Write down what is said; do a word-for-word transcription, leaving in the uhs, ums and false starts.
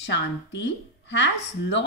Shanti has lost.